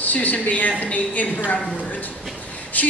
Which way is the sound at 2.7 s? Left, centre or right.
Left.